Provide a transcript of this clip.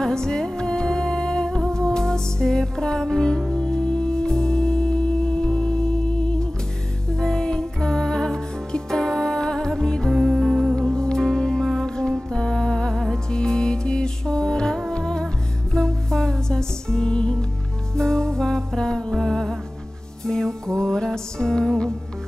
Trazer você pra mim. Vem cá, que tá me dando uma vontade de chorar. Não faz assim, não vá pra lá, meu coração.